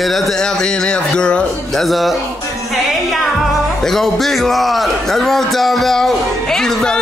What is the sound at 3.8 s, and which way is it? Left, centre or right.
A man's voice, centre.